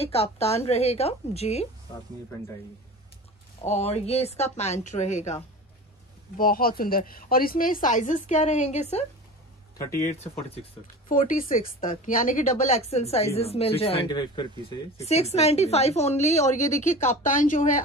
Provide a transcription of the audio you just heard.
Kaftan रहेगा जी, साथ में ये पैंट आएगी और ये इसका पैंट रहेगा, बहुत सुंदर। और इसमें साइजेस क्या रहेंगे सर? 38 से 46 तक। 46 तक, यानी कि double XL sizes मिल जाएंगे। 695 पर पीस है, 695 ओनली। और ये देखिए काप्तान जो है।